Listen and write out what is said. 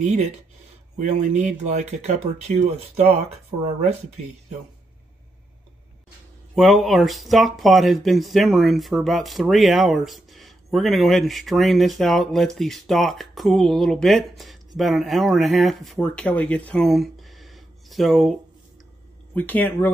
Need it. We only need like a cup or two of stock for our recipe. So, well, our stock pot has been simmering for about 3 hours. We're going to go ahead and strain this out, let the stock cool a little bit. It's about an hour and a half before Kelly gets home, so we can't really